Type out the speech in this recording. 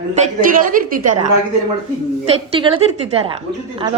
തെറ്റുകൾ തിരുത്തി തരാം. ഉണ്ടാക്കി തരുമ്പോൾ തിന്നുക. തെറ്റുകൾ തിരുത്തി തരാം. ഒരു.